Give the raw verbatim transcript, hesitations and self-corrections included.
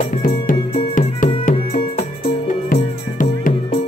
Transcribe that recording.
(no speech)